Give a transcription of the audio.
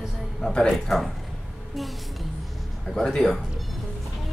Não, pera aí, calma. Agora deu.